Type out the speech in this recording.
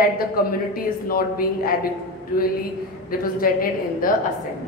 That the community is not being adequately represented in the assembly.